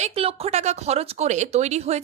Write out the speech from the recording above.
1 লক্ষ টাকা খরচ করে তৈরি হয়েছে।